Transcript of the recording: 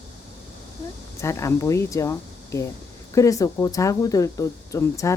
잘 안 보이죠? 예. 그래서 그 자구들도 좀 잘.